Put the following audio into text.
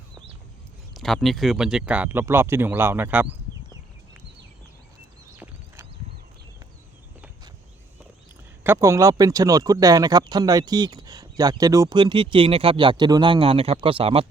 ครับนี่คือบรรยากาศรอบๆที่ดินของเรานะครับ ครับของเราเป็นโฉนดคุดแดงนะครับ ท่านใดที่อยากจะดูพื้นที่จริงนะครับ อยากจะดูหน้างานนะครับ ก็สามารถ